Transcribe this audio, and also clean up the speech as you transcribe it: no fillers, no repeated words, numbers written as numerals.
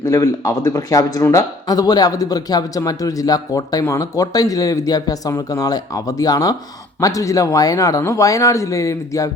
നിലവിൽ അവധി പ്രഖ്യാപിച്ചിട്ടുണ്ട്. അതുപോലെ അവധി പ്രഖ്യാപിച്ച മറ്റൊരു ജില്ല കോട്ടയമാണ്. കോട്ടയം ജില്ലയിലെ വിദ്യാഭ്യാസ സ്ഥാപനങ്ങൾക്ക് നാളെ അവധിയാണ്. മറ്റൊരു ജില്ല വയനാടാണ്. വയനാട് ജില്ലയിലെയും.